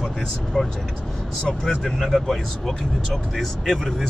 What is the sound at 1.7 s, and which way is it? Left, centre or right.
Speech, centre.